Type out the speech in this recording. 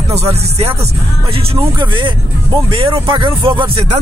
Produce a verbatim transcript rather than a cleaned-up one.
Nas horas certas, mas a gente nunca vê bombeiro apagando fogo. Agora você dá.